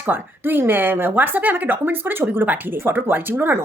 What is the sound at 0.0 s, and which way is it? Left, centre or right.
Speech, right.